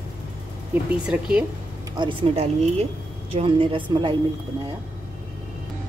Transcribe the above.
ये पीस रखिए और इसमें डालिए ये जो हमने रसमलाई मिल्क बनाया।